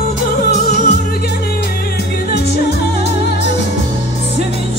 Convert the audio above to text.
Gelip gidecek. Sevinç.